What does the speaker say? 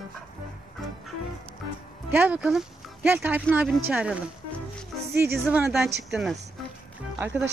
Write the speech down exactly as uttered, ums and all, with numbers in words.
Gel bakalım. Gel Tayfun abini çağıralım. Siz iyice zıvanadan çıktınız. Arkadaşlar.